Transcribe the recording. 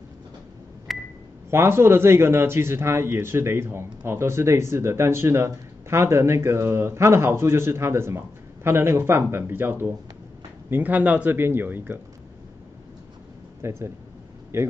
华硕的这个呢，其实它也是雷同，哦，都是类似的，但是呢，它的好处就是它的什么？它的那个范本比较多。您看到这边有一个，在这里有一个。